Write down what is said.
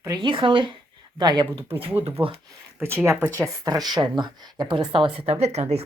Приїхали. Да, я буду пити воду, бо печія пече страшенно. Я пересталася таблетки, треба їх.